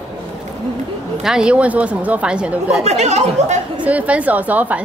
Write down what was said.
然后你又问说什么时候反省，对不对？是不是分手的时候反？